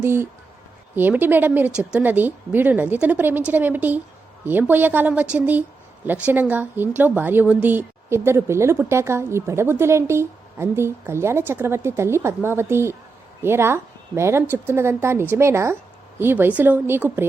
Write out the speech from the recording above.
ఏమిటి మేడం మీరు చెప్తున్నది? వీడు నందితను ప్రేమించడం ఏమిటి? ఏం పోయే కాలం వచ్చింది? లక్షణంగా ఇంట్లో భార్య ఉంది, ఇద్దరు పిల్లలు పుట్టాక ఈ పెడబుద్ధులేంటి అంది కళ్యాణ చక్రవర్తి తల్లి పద్మావతి. ఏరా మేడం చెప్తున్నదంతా నిజమేనా? ఈ వయసులో నీకు